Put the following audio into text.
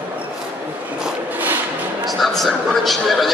Snad jsem konečně na